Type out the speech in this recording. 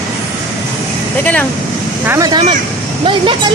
Teka lang. Hamad, Hamad.